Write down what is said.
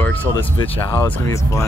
York, sell this bitch out. It's gonna be fun.